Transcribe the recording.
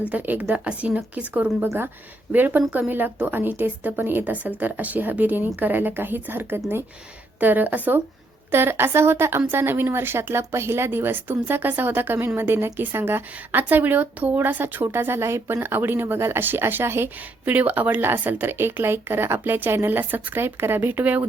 तर एकदा अशी नक्कीच करून बघा. वेळ पण कमी लागतो आणि टेस्ट पण येत असेल तर अशी हा बिर्याणी करायला काहीच हरकत नाही. तर असो, तर असा होता आमचा नवीन वर्षातला पहिला दिवस. तुमचा कसा होता कमेंटमध्ये नक्की सांगा. आजचा व्हिडिओ थोडासा छोटा झाला आहे, पण आवडीने बघाल अशी आशा आहे. व्हिडिओ आवडला असेल तर एक लाईक करा, आपल्या चॅनलला सबस्क्राईब करा. भेटूया.